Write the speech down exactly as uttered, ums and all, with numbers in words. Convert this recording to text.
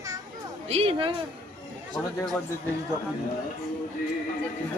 এই না।